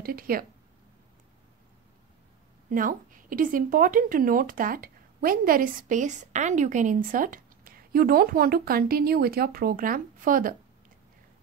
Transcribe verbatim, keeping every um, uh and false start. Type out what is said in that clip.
It here. Now, it is important to note that when there is space and you can insert, you don't want to continue with your program further.